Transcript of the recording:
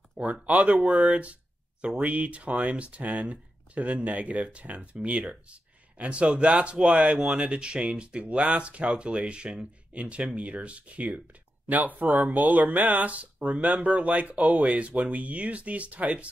Or in other words, 3 times 10 to the negative 10th meters. And so that's why I wanted to change the last calculation into meters cubed. Now for our molar mass, remember, like always, when we use these types